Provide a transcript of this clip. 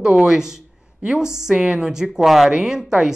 2. E o seno de 45